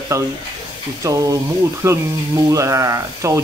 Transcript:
ទៅចូលមូលធ្លុញមូលចូល។